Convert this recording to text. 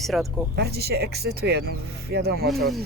Środku? Bardziej się ekscytuję, no wiadomo to.